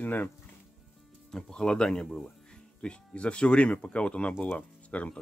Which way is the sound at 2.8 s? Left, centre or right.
Left.